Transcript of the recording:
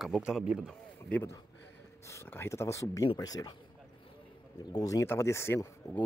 Caboclo tava bêbado, bêbado. A carreta tava subindo, parceiro. O golzinho tava descendo. O